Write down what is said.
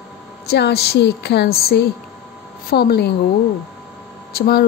ကြာရှည်ခံဆေးဖော်မလင်ကို ကျမ